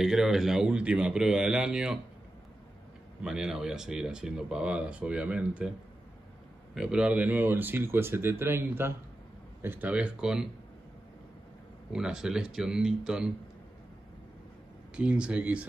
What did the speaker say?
Creo que es la última prueba del año. Mañana voy a seguir haciendo pavadas, obviamente. Voy a probar de nuevo el Silco ST30. Esta vez con una Celestion Deaton 15X.